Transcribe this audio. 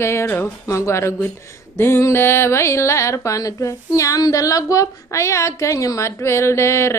Ke ye rou, Maguar Guit. Dhïŋde ba yï lɛɛr pan tueŋ, nyan de la guɔ̈p, aya keny matuel de.